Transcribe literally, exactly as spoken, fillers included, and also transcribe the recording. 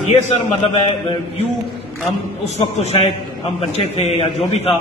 ये सर मतलब है, यू हम उस वक्त तो शायद हम बच्चे थे या जो भी था।